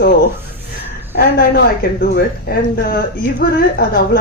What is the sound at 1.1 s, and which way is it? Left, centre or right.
A woman's voice, left.